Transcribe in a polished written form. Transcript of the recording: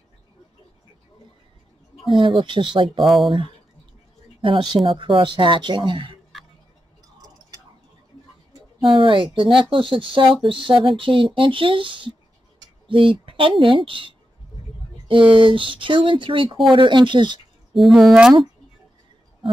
And it looks just like bone. I don't see no cross hatching. All right, the necklace itself is 17 inches. The pendant is 2 3/4 inches long.